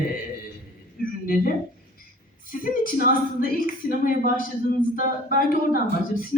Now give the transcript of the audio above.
ürünleri. Sizin için aslında ilk sinemaya başladığınızda, belki oradan başlayalım.